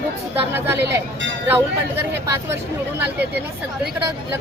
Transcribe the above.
खूप सुधारणा झालेल्या आहे. राहुल पांडेकर हे 5 वर्ष निवडून आले, त्यांनी सगळीकडे.